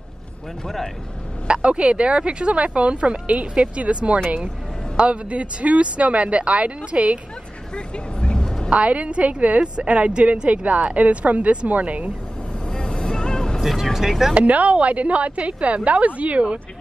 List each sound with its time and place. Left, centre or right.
1.5 s speech: right
7.7 s vehicle: left
8.6 s speech: right
10.5 s speech: right
12.6 s vehicle: left
14.3 s speech: right